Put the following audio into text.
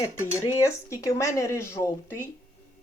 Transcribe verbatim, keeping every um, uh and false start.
Рис, тільки в мене рис жовтий.